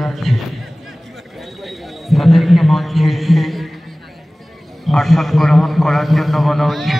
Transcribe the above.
তাদেরকে মঞ্চে এসে আসন গ্রহণ করার জন্য বলা হচ্ছে।